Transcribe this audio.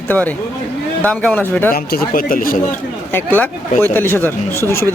দেখতে পারে। দাম কেমন আসবে এটা? দাম চাইছে 45,000। 1,45,000। সুযোগ সুবিধা।